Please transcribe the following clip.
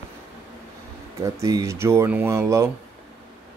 Got these Jordan 1 Low.